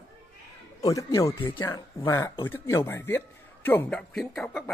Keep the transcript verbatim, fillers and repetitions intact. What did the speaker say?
Ở rất nhiều thể trạng và ở rất nhiều bài viết, chú Hồng đã khuyến cáo các bạn.